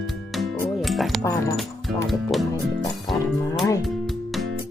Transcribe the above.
โอ้ยอย่ากัดป้าละป้าจะปวดให้อย่ากัดป้าทำไม